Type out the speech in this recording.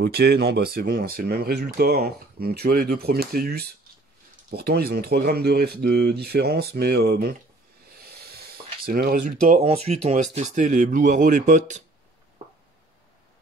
Ok, non, bah c'est bon, hein, c'est le même résultat. Hein. Donc tu vois les deux premiers Teius. Pourtant, ils ont 3 grammes de différence, mais bon. C'est le même résultat. Ensuite, on va se tester les Blue Arrow, les potes.